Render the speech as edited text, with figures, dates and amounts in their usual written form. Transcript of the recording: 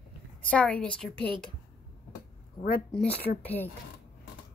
Sorry, Mr. Pig. Rip Mr. Pig.